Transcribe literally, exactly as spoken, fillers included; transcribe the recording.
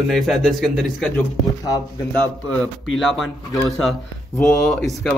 नए फैदर्स के अंदर इसका जो था गंदा पीलापन जो था वो इसका।